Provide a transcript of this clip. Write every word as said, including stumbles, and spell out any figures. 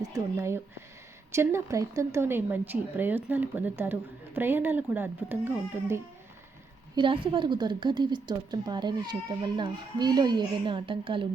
ఉన్నాయి. చిన్న ప్రయత్నంతోనే మంచి ప్రయోజనాలు పొందుతారు. ప్రయాణాలు కూడా అద్భుతంగా ఉంటుంది. ఈ రాశి వారికి దుర్గాదేవి స్తోత్రం పారాయణ చేయటం వలన మీలో ఏవైనా ఆటంకాలు.